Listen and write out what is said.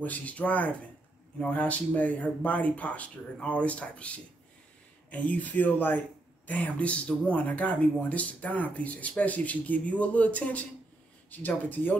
What she's driving, you know, how she made her body posture and all this type of shit. And you feel like, damn, this is the one. I got me one. This is the dime piece. Especially if she give you a little attention. She jump into your